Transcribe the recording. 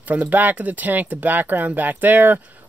From the back of the tank, the background back there.